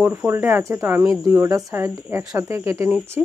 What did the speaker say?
Four ফোল্ডে আছে, তো আমি দুইটা সাইড একসাথে কেটে নিচ্ছি।